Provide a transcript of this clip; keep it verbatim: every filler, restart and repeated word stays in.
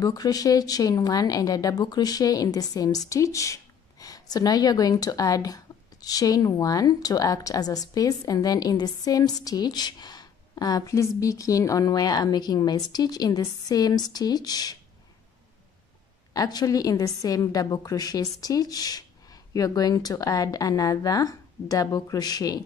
Double crochet, chain one and a double crochet in the same stitch. So now you're going to add chain one to act as a space, and then in the same stitch, uh, please be keen on where I'm making my stitch. In the same stitch, actually in the same double crochet stitch, you're going to add another double crochet.